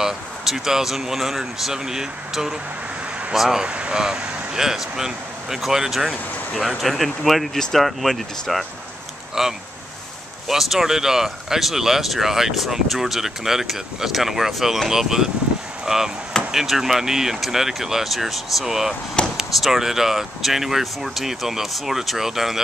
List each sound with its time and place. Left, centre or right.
0.0 s speech: centre
3.6 s speech: right
4.6 s speech: centre
15.8 s chop: centre
16.5 s speech: centre
19.2 s speech: left
19.5 s speech: centre